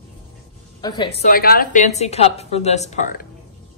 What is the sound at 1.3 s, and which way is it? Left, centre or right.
A woman's voice, left.